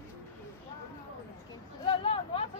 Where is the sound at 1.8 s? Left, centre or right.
Centre.